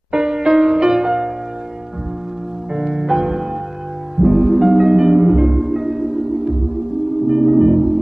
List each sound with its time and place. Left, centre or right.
0.1 s music: right
2.8 s music: centre